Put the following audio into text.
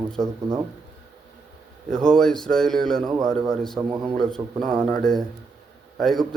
చదువుకుందాం. యెహోవా ఇశ్రాయేలీయులను వారి వారి సమూహముల చొప్పున ఆనాడే ఐగుప్తు.